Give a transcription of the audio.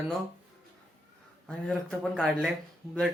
आणि रक्त पण काढले, ब्लड.